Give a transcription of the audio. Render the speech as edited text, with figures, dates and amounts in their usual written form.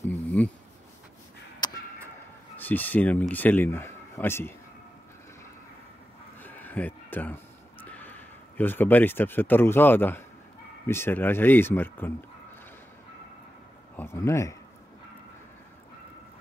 Siis siin on mingi selline asi. Et ei oska päris täpselt aru saada, mis selle asja eesmärk on. Aga näe.